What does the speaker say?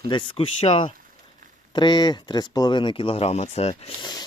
Десь з куща 3-3,5 кг. Це.